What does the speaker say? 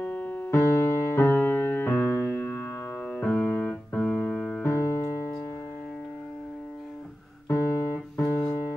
(no speech)